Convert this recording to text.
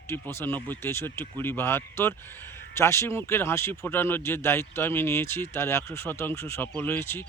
95 63 20 72। চাষি মুখের হাসি ফোটানোর যে দায়িত্ব আমি নিয়েছি তার 100% সফল হয়েছি।